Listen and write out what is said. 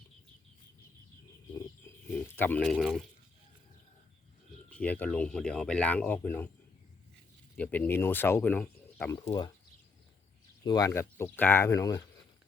กำหนึ่งพี่น้อง เพียก็ลงเดี๋ยวเอาไปล้างออกพี่น้อง เดี๋ยวเป็นเมนูเสาพี่น้องตำทั่ว เมื่อวานกับตกกาพี่น้องเอ้ย